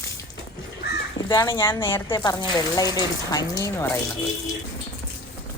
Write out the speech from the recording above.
ഇതാണ് ഞാൻ നേരത്തെ പറഞ്ഞ വെള്ളയുടെ ഒരു ഭംഗി എന്ന് പറയുന്നത്.